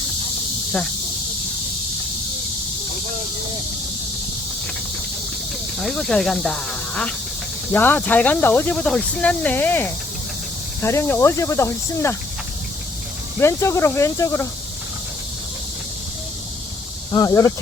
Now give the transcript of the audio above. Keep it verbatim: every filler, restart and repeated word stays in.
자. 아이고, 잘 간다. 야, 잘 간다. 어제보다 훨씬 낫네. 가령이 어제보다 훨씬 나. 왼쪽으로, 왼쪽으로. 어, 요렇게.